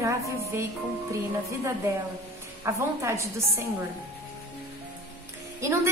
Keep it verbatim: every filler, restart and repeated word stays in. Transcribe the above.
Viver e cumprir na vida dela a vontade do Senhor. E não